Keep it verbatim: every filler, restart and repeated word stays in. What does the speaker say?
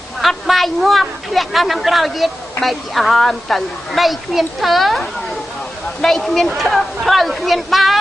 អត់បាយងាប់ធ្លាក់ដល់ឆ្នាំក្រោយទៀតបែកជាអមទៅដីគ្មានធ្វើដីគ្មានធ្វើផ្លូវគ្មានដើរ។